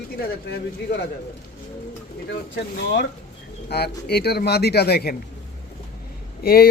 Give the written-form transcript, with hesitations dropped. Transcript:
2-3 হাজার টাকা বিক্রি করা যাবে। এটা হচ্ছে নর, আর এটার মাদিটা দেখেন। এই।